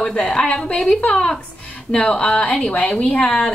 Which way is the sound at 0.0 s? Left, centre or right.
Centre.